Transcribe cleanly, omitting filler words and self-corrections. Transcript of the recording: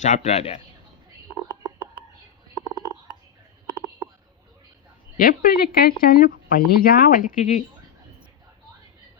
சாப்பிட்றாத. எப்படி கிடைச்சாலும் பல்லுதான் வலிக்குது.